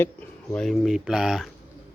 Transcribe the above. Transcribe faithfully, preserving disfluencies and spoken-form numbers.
ๆ ไว้มีปลา